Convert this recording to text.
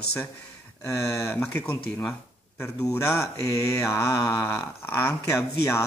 Ma che continua, perdura e ha anche avviato.